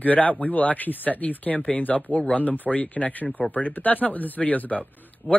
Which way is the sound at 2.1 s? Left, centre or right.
Left.